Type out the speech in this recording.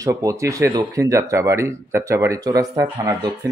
225-এ দক্ষিণ যাত্রাবাড়ি, যাত্রাবাড়ি চৌরাস্তা থানার দক্ষিণ।